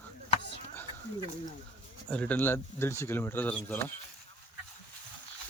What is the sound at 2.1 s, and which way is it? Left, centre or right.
Speech, centre.